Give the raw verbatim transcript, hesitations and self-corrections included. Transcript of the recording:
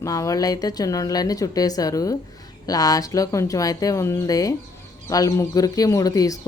మా వాళ్ళు అయితే చున్నుండలన్నీ చుట్టేశారు. లాస్ట్లో కొంచెం అయితే ఉంది. వాళ్ళు ముగ్గురికి మూడు తీసుకు.